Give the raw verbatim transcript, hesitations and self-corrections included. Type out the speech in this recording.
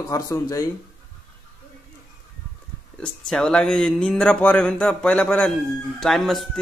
खर्च हुन्छ है। छ्याउ लाग्यो, निन्द्रा पऱ्यो भने त पहिला पहिला टाइममा सुत्ने।